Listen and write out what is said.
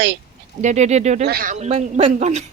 ย เดี๋ยว เดี๋ยว เดี๋ยว เบิ่งก่อน